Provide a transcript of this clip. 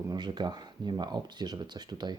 Wężyka nie ma opcji, żeby coś tutaj